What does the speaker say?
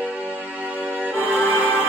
(no speech)